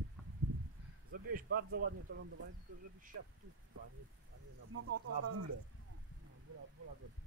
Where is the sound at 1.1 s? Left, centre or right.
Right.